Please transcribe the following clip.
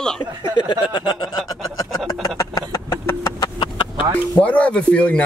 Why do I have a feeling now?